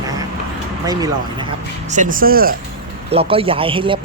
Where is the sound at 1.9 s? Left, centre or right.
Right.